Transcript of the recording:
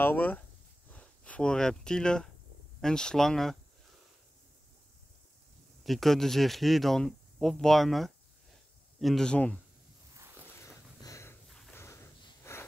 Voor reptielen en slangen. Die kunnen zich hier dan opwarmen in de zon.